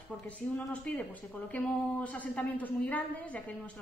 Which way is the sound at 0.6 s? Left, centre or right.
Left.